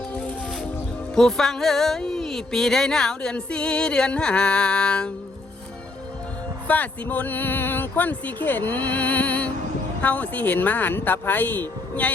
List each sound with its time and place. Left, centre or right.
0.1 s music: left
1.1 s music: centre
6.7 s speech: left